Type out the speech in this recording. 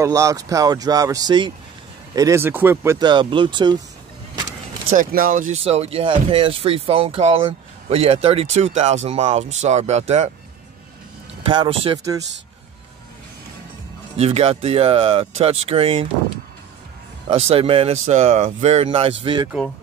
Locks, power driver seat. It is equipped with Bluetooth technology, so you have hands-free phone calling. But yeah, 32,000 miles. I'm sorry about that. Paddle shifters. You've got the touchscreen. I say, man, it's a very nice vehicle.